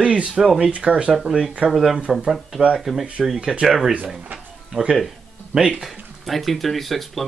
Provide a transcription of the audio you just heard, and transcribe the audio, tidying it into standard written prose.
Please film each car separately, cover them from front to back, and make sure you catch everything. Okay, make. 1936 Plymouth.